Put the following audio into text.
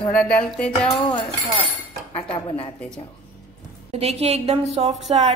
थोड़ा डालते जाओ और आटा बनाते जाओ। तो देखिए एकदम सॉफ्ट सा।